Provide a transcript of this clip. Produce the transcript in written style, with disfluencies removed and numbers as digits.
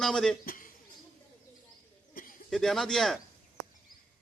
हे ध्यानात घ्या.